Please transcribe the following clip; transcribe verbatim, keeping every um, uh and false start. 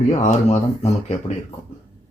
ஆறு மாதம் நமக்கு எப்படி இருக்கும்?